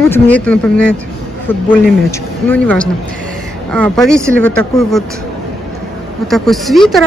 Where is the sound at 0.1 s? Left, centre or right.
Centre.